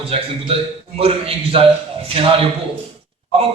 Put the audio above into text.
Olacaksın. Bu da umarım en güzel senaryo bu olur. Ama